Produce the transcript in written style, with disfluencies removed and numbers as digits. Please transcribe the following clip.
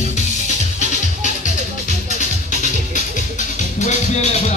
Vous pouvez bien les.